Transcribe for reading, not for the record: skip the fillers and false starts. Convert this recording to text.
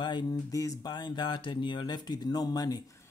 Buying this, buying that, and you're left with no money.